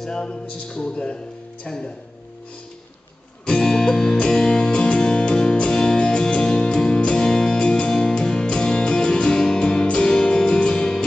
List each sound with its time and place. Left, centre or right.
0.0 s speech: centre
3.4 s music: left